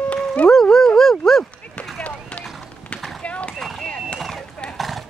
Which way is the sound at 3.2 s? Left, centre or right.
Left.